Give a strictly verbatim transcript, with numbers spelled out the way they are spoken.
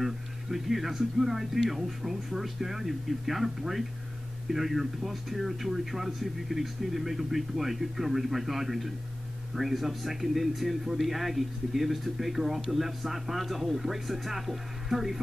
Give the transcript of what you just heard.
But again, that's a good idea on, on first down. You've, you've got a break. You know, you're in plus territory. Try to see if you can extend and make a big play. Good coverage by Codrington. Brings up second and ten for the Aggies. The give is to Baker off the left side, finds a hole, breaks a tackle. thirty-five.